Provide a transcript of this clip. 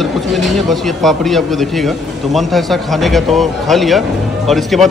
कुछ भी नहीं है, बस ये पापड़ी आपको देखिएगा। तो मन था ऐसा खाने का तो खा लिया। और इसके बाद।